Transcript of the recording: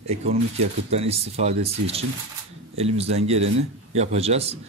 Ekonomik yakıttan istifadesi için elimizden geleni yapacağız.